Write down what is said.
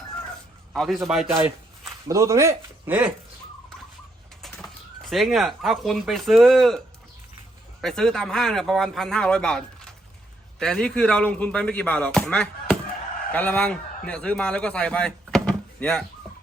เอาที่สบายใจ มาดูตรงนี้ นี่ เซ้งอ่ะถ้าคุณไปซื้อตามห้างเนี่ยประมาณ1,500 บาท แต่อันนี้คือเราลงทุนไปไม่กี่บาทหรอกเห็นไหม กะละมังเนี่ยซื้อมาแล้วก็ใส่ไป เนี่ย